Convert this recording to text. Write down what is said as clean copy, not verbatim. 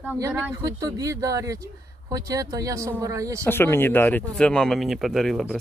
Там гарантія Я не, хоч ще. Тобі дарять, хоч это, я собираю. Якщо А що мені я дарять? Собираю. Це мама мені подарила.